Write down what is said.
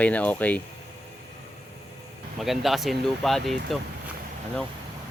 Okay na okay. Maganda kasi yung lupa dito. Ano?